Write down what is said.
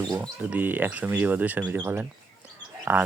যদি 100 মিলি বা 200 মিলি ফেলেন। আর।